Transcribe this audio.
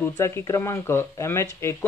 दुचाकी क्रमांक MH.